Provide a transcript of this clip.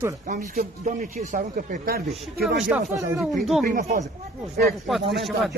Am zis că, Doamne, ce, se aruncă petarde, ceva în genul ăsta s-a auzit în prima fază. Nu, 40 ceva.